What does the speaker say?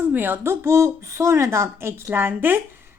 Bu sonradan eklendi.